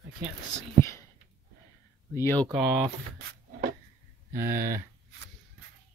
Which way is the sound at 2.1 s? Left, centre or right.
Centre.